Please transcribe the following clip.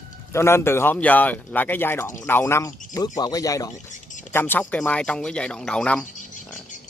Cho nên từ hôm giờ là cái giai đoạn đầu năm, bước vào cái giai đoạn chăm sóc cây mai trong cái giai đoạn đầu năm.